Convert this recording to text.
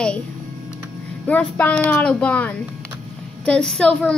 Northbound Autobahn. The silver.